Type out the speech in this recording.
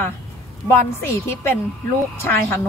บอนสีที่เป็นลูกชายห